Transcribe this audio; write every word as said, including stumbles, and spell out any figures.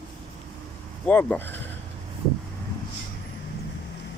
Ладно.